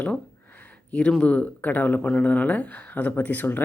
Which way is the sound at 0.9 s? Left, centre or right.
Centre.